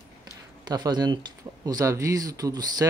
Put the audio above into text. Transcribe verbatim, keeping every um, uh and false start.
Tá fazendo os avisos, tudo certo.